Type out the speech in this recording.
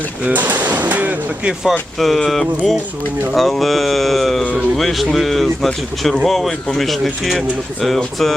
Такий факт був, але вийшли, значить, черговий, помічники в це.